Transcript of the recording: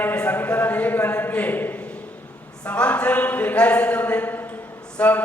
સમીકરણ 1 અને 2 સમાન છે એવું દેખાય છે તમને?